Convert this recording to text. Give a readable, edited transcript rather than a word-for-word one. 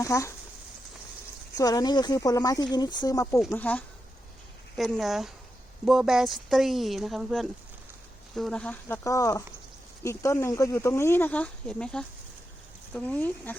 นะคะ ส่วนอันนี้ก็คือผลไม้ที่ยนิดซื้อมาปลูกนะคะ เป็น บัวแบสตรีนะคะเพื่อนๆดูนะคะ แล้วก็ อีกต้นหนึ่งก็อยู่ตรงนี้นะคะ เห็นไหมคะ ตรงนี้นะคะ